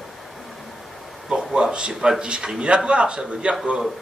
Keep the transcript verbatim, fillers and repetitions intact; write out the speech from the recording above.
Pourquoi? C'est pas discriminatoire, ça veut dire que